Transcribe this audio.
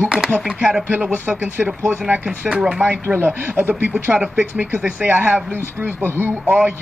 Hookah puffing caterpillar was so considered poison, I consider a mind thriller. Other people try to fix me cause they say I have loose screws, but who are you?